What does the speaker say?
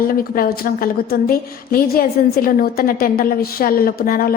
మీకు ప్రయోజనం కలుగుతుంది. లీజీ ఏజెన్సీలో నూతన టెండర్ల విషయాలలో.